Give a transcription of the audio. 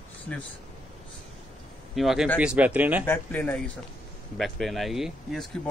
Sleeves. ये वाकई piece बेहतरीन है। बैक प्लेन आएगी sir. Back plane आएगी। ये इसकी।